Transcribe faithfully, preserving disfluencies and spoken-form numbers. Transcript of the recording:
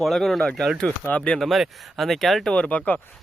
உலகணும்டா கழட்டு அப்படின்ற மாதிரி அந்த கிழட்டு ஒரு பக்கம்.